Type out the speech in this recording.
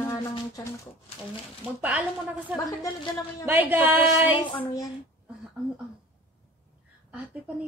Nga ng tiyan ko. Oh, magpaalam mo na ka sa Bakit dala-dala mo yung Bye, guys! Mo? Ano yan? Ang ate pa ni.